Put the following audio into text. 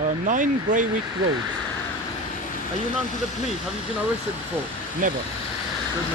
9 Braywick Road. Are you known to the police? Have you been arrested before? Never. Good.